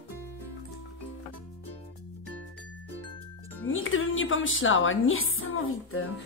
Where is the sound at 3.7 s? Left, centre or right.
Left.